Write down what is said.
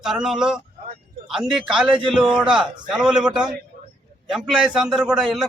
తరుణంలో అన్ని కాలేజీలు కూడా సెలవులు ఇవ్వటం, ఎంప్లాయీస్ అందరూ కూడా ఇళ్ళ.